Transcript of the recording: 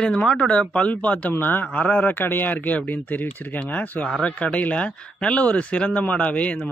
இந்த மாட்டோட பல் பார்த்தோம்னா அரை அரை கடையாக இருக்குது அப்படின்னு தெரிவிச்சிருக்காங்க. ஸோ அரை கடையில் நல்ல ஒரு சிறந்த மாடாகவே இந்த